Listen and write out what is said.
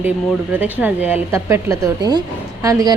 3 ప్రదక్షిణాలు చేయాలి తప్పెట్లతోటి. అందుకని.